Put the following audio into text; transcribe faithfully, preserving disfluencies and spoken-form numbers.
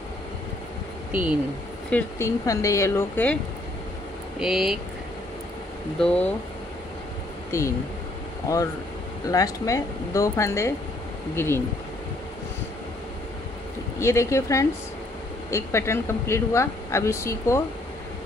तीन, फिर तीन फंदे येलो के, एक, दो, तीन और लास्ट में दो फंदे ग्रीन। तो ये देखिए फ्रेंड्स, एक पैटर्न कंप्लीट हुआ। अब इसी को।